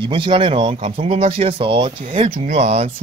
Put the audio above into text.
이번 시간에는 감성돔 낚시에서 제일 중요한